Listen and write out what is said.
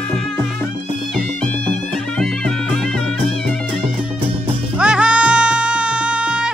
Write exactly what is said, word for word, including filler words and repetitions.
ओए।